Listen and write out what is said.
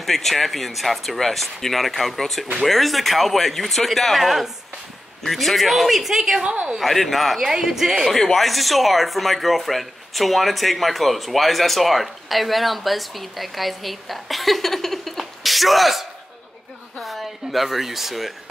Olympic champions have to rest. You're not a cowgirl. Where is the cowboy? You took that home. You took it home. You told me take it home. I did not. Yeah, you did. Okay, why is it so hard for my girlfriend to want to take my clothes? Why is that so hard? I read on BuzzFeed that guys hate that. Shut up! Oh my God. Never used to it.